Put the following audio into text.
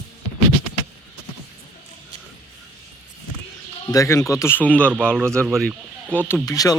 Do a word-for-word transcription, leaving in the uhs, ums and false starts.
দেখেন কত সুন্দর বাউল রাজার বাড়ি, কত বিশাল।